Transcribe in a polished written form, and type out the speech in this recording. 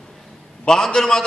Bandırma'da